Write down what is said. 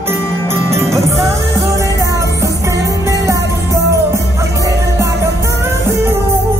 But time is running out, so spin me like it's gold. I'm living like I'm 9 0.